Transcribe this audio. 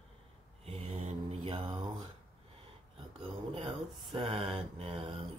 And y'all go outside now.